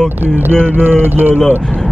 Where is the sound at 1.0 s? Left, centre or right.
Right.